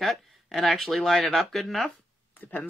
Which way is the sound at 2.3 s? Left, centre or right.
Left.